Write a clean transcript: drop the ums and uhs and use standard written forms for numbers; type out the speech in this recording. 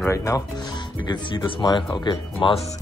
Right now, you can see the smile. Okay, mask.